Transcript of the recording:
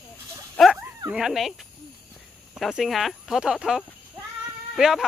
你还没？小心哈，头头头，不要跑。